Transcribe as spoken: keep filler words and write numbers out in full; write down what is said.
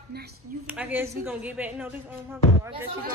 I guess we gonna get back. No, this um, I guess we.